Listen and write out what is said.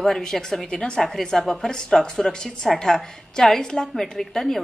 व्यवहारविषयक समितीनं साखरेचा buffer stock सुरक्षित साठा 40 लाख मेट्रिक टन.